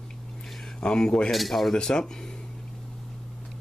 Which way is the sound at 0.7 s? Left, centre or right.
Left.